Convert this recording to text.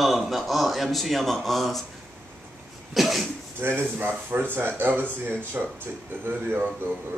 My aunt, let me show y'all my aunts. That is my first time ever seeing Chuck take the hoodie off though, for